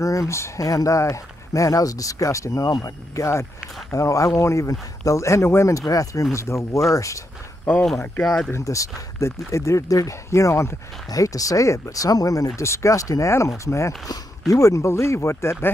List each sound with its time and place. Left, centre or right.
0.0 s speech: left
8.2 s speech: centre
8.5 s speech: left
11.1 s speech: left
12.5 s speech: left